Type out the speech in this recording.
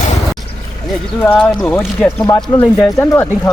અરે હજી તું આ ડોહો જ ગેસનો બાટલો લઈને જાય છે ને રોધી.